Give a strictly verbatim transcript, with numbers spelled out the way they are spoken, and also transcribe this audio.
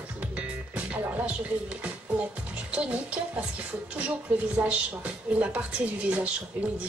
Alors là, je vais lui mettre du tonique parce qu'il faut toujours que le visage soit, la partie du visage soit humidifiée.